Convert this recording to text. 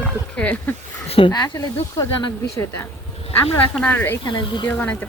দুঃখে আসলে দুঃখজনক বিষয়টা, আমরা এখন আর এখানে ভিডিও বানাইতে।